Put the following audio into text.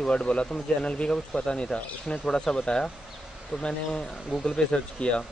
Word बोला, तो मुझे NLP का कुछ पता नहीं था। उसने थोड़ा सा बताया तो मैंने गूगल पे सर्च किया।